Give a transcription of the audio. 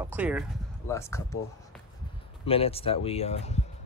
Clear last couple minutes that we